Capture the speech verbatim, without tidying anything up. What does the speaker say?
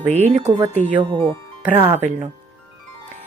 Вилікувати його правильно.